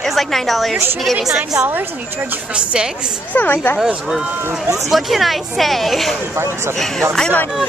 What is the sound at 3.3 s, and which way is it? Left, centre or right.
Speech, left.